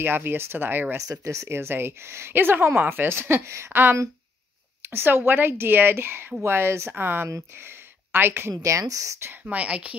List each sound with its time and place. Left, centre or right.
0.0 s a woman's voice: right
1.0 s a woman's voice: right
8.6 s speech: right
9.2 s speech: right